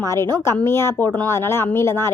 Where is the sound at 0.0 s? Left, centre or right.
Left.